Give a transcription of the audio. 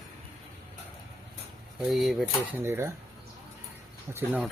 పొయ్యి పెట్టేసింది ఇక్కడ చిన్న.